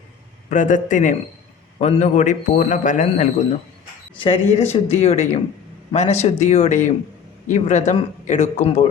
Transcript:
വ്രതത്തിന് ഒന്നുകൂടി പൂർണ്ണ ഫലം നൽകുന്നു. ശരീരശുദ്ധിയോടെയും മനഃശുദ്ധിയോടെയും ഈ വ്രതം എടുക്കുമ്പോൾ.